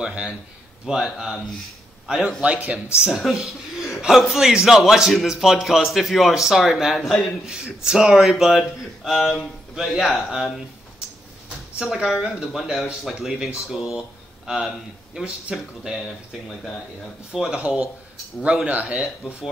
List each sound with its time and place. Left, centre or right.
0.0 s a man's voice: centre
3.1 s a man's voice: centre
7.4 s a man's voice: centre
9.0 s speech: centre
11.8 s a man's voice: centre
17.3 s a man's voice: centre
17.6 s speech: centre